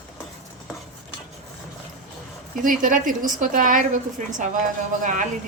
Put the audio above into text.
ಇದು ಈ ಥರ ತಿರುಗಿಸ್ಕೊತಾ ಇರಬೇಕು ಫ್ರೆಂಡ್ಸ್. ಅವಾಗ ಅವಾಗ ಹಾಲು.